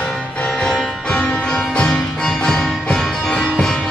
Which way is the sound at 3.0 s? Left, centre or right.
Centre.